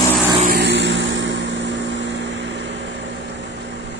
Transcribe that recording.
(no speech)